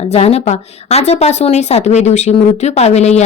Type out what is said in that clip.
जानपा आजपासून सातवे दिवशी मृत्यू पावेल.